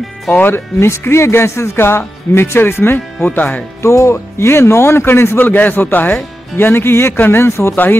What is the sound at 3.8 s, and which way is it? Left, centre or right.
Speech, left.